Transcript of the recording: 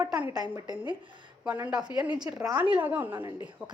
పట్టడానికి టైం పట్టింది. 1.5 ఇయర్ నుంచి రాణిలాగా ఉన్నానండి. ఒక.